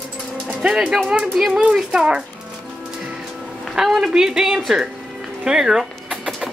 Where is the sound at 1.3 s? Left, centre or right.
Centre.